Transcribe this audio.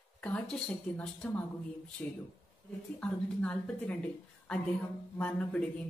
കാഴ്ചശക്തി നഷ്ടമാകുകയും ചെയ്തു. 1642 അദ്ദേഹം മരണപ്പെടുകയും.